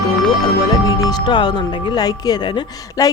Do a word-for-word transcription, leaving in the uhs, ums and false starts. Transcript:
അതുപോലെ video ഇഷ്ടമാവുന്നുണ്ടെങ്കിൽ like തരാൻ like.